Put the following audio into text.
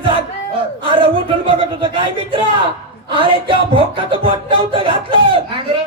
अरे उठून बघत होतो काय मित्रा, अरे त्या भोकात बोट नव्हतं घातलं.